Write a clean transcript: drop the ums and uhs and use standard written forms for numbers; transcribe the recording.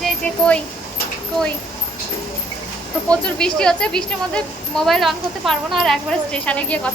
এই যে কই কই, তো প্রচুর বৃষ্টি হচ্ছে, বৃষ্টির মধ্যে মোবাইল অন করতে পারবো না, আর একবারে স্টেশনে গিয়ে কথা।